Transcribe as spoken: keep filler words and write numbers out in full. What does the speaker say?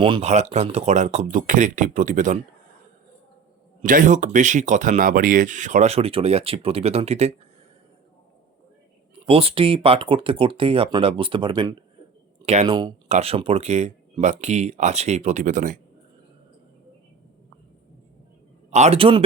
মন ভারাক্রান্ত করার খুব দুঃখের একটি প্রতিবেদন। যাই হোক, বেশি কথা না বাড়িয়ে সরাসরি চলে যাচ্ছি প্রতিবেদনটিতে। পোস্টটি পাঠ করতে করতেই আপনারা বুঝতে পারবেন কেন, কার সম্পর্কে বা কি আছে এই প্রতিবেদনে। আটজন।